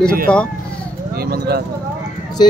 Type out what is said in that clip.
ले सकता। ये मद्रास। अच्छा।